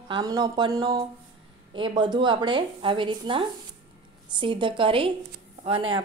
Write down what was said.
આમનો પન્નો એ બધું આપણે આવી રીતના સિદ્ધ કરી અને.